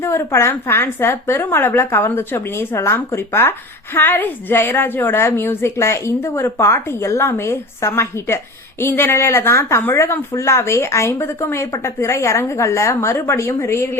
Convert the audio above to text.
ஒரு படம் ஃபேன்ஸை பெருமளவுல கவர்ந்துச்சு அப்படின்னு சொல்லலாம். குறிப்பா ஹாரிஸ் ஜெயராஜோட மியூசிக்ல இந்த ஒரு பாட்டு எல்லாமே செம ஹிட். இந்த நிலையில தான் தமிழகம் ஃபுல்லாவே 50க்கும் மேற்பட்ட திரையரங்குகள்ல மறுபடியும் ரீ.